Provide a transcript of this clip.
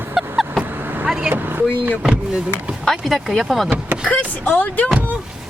Hadi gel. Oyun yapayım dedim. Ay bir dakika, yapamadım. Kış oldu mu?